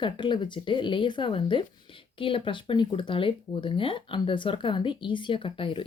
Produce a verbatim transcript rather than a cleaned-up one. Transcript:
கட்டரில் வச்சுட்டு லேசாக வந்து கீழே ப்ரெஷ் பண்ணி கொடுத்தாலே போதுங்க, அந்த சொரக்காய் வந்து ஈஸியாக கட் ஆயிரும்.